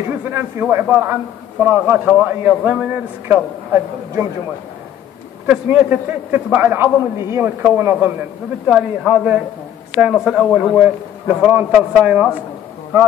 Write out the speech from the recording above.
التجويف الانفي هو عبارة عن فراغات هوائية ضمن ال skull، الجمجمة. تسميتها تتبع العظم اللي هي متكونه ضمنا، فبالتالي هذا ال sinus الأول هو ال frontal sinus.